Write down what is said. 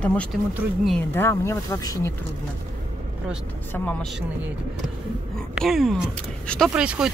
Потому что ему труднее, да? Мне вот вообще не трудно. Просто сама машина едет. Что происходит?